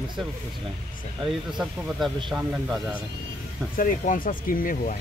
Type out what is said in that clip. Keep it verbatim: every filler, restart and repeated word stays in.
मुझसे पूछ रहे हैं? अरे ये तो सबको पता है, विश्रामगंज बाजार है। सर ये कौन सा स्कीम में हुआ है?